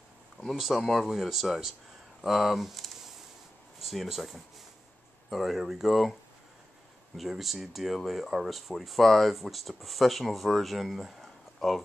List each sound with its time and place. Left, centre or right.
0.5 s speech: centre
7.2 s speech: centre